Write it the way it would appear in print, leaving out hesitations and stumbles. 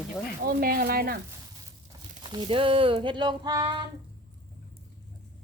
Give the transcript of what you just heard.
โอ้แมงอะไรน่ะ นี่เด้อเฮ็ดโรงทาน